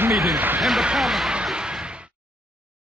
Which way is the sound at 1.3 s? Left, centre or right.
Centre.